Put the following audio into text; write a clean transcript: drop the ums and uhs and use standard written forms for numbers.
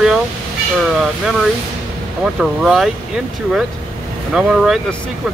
Or memory. I want to write into it, and I want to write the sequence.